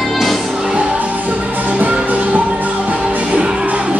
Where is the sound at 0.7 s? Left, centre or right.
Right.